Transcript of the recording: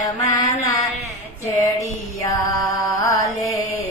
मन्नै छेड़िया ले।